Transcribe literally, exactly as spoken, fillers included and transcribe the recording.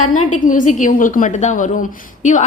Carnatic music இவங்களுக்கு மட்டும்தான் வரும். இவ.